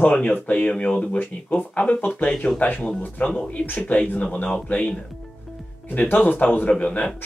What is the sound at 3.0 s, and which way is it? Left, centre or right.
Speech, left.